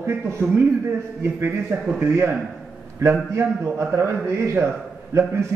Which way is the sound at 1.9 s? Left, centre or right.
Right.